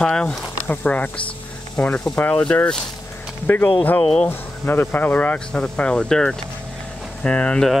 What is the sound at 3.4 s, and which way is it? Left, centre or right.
Speech, left.